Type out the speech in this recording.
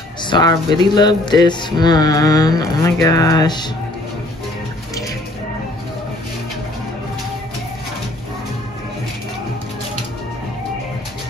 So I really love this one. Oh my gosh.